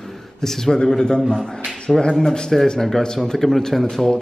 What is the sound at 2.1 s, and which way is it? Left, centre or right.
A man's voice, centre.